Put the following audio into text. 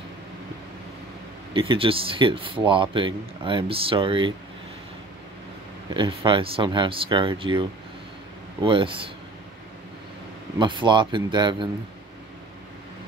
You could just see it flopping. I'm sorry if I somehow scarred you with my flopping Devon.